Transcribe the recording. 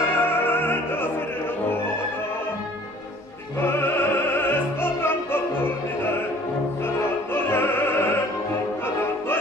Della Siria tuono, in questo bianco fulmine cadranno lieti, cadranno.